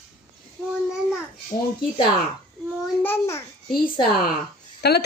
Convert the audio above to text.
Mondana. Ankita. Mondana. Tisha. তাহলে।